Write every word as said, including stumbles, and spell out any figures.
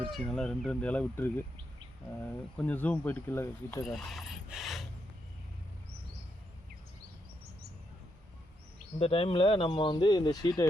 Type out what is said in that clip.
நல்லா ரெண்டு ரெண்டு இலை விட்டுருக்கு. கொஞ்சம் ஜூம் போயிட்டு கீழே கிட்ட காட்டு. இந்த டைமில் நம்ம வந்து இந்த ஷீட்டை.